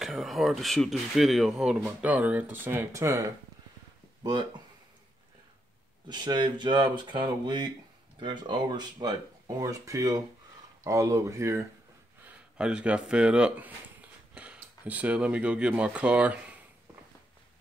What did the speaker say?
Kind of hard to shoot this video holding my daughter at the same time, but the shave job is kind of weak. There's over like orange peel all over here. I just got fed up and said, let me go get my car.